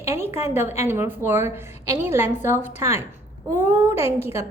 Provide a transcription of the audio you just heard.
Any kind of animal for any length of time. 오랜 기간.